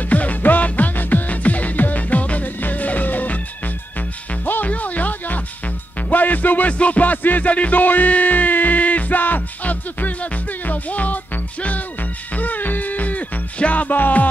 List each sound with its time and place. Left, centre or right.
0.1 s music: left
4.6 s music: left
12.4 s music: left